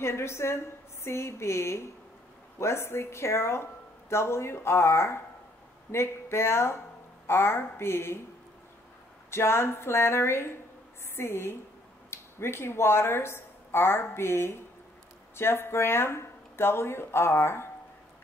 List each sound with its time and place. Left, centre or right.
0.0 s speech: left
9.3 s speech: left